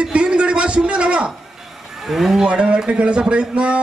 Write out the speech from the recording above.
3 गडी बाद 0 धावा. ओ, आडव्या खेळण्याचा प्रयत्न.